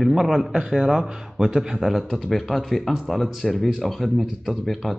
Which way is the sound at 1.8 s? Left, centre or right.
Centre.